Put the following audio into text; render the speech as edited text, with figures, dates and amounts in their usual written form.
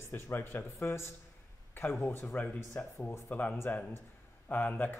This roadshow. The first cohort of roadies set forth for Land's End, and their